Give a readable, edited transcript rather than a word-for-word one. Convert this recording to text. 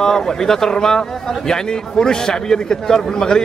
وعبيدات الرما، يعني الفنون الشعبية اللي كتدار في المغرب.